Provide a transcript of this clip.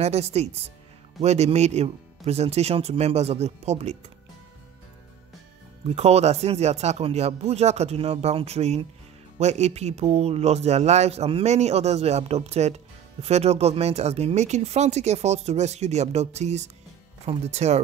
United States, where they made a presentation to members of the public. Recall that since the attack on the Abuja-Kaduna bound train, where 8 people lost their lives and many others were abducted, the federal government has been making frantic efforts to rescue the abductees from the terrorists.